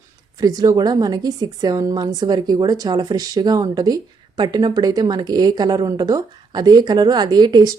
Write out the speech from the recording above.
ఫ్రిడ్జ్లో కూడా మనకి 6-7 మంత్స్ వరకు కూడా చాలా ఫ్రెష్గా ఉంటుంది. పట్టినప్పుడైతే మనకి ఏ కలర్ ఉంటుందో అదే కలరు అదే టేస్ట్.